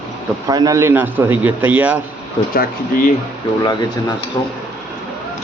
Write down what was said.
તો ફાઇનલી નાસ્તો થઈ ગયો તૈયાર. તો ચાખી જોઈએ કેવો લાગે છે નાસ્તો.